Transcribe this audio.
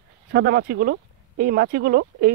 সাদা মাছিগুলো, এই মাছিগুলো এই